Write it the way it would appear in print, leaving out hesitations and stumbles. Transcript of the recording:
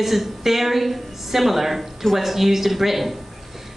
This is very similar to what's used in Britain.